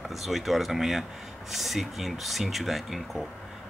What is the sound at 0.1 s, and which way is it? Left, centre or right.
Speech, centre.